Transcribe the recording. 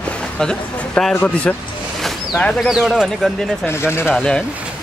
हजुर? टायर कति छ? टायर त कतिवटा भन्ने गन्ती नै छैन, गनेर हाले होइन।